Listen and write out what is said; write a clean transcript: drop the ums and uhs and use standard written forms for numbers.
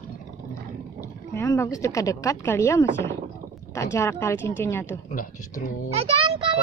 Memang bagus dekat-dekat kali ya, Mas ya. Tak jarak tali cincinnya tuh. Lah justru.